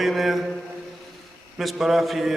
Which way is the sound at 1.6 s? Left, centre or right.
Centre.